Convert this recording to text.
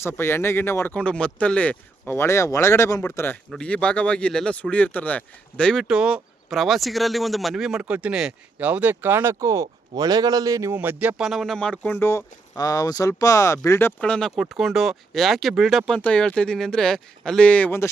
ಸ್ವಲ್ಪ ಎಣ್ಣೆ ಗಿಣ್ಣೆ ಹೊಡ್ಕೊಂಡು ಮತ್ತಲ್ಲಿ ಹೊಳೆಯ ಒಳಗಡೆ ಬಂದ್ಬಿಡ್ತಾರೆ ನೋಡಿ. ಈ ಭಾಗವಾಗಿ ಇಲ್ಲೆಲ್ಲ ಸುಳಿ ಇರ್ತಾರೆ. ದಯವಿಟ್ಟು ಪ್ರವಾಸಿಗರಲ್ಲಿ ಒಂದು ಮನವಿ ಮಾಡ್ಕೊಳ್ತೀನಿ, ಯಾವುದೇ ಕಾರಣಕ್ಕೂ ಹೊಳೆಗಳಲ್ಲಿ ನೀವು ಮದ್ಯಪಾನವನ್ನು ಮಾಡಿಕೊಂಡು ಒಂದು ಸ್ವಲ್ಪ ಬಿಲ್ಡಪ್ಗಳನ್ನು ಕೊಟ್ಕೊಂಡು, ಯಾಕೆ ಬಿಲ್ಡಪ್ ಅಂತ ಹೇಳ್ತಾ ಇದ್ದೀನಿ ಅಂದರೆ ಅಲ್ಲಿ ಒಂದಷ್ಟು.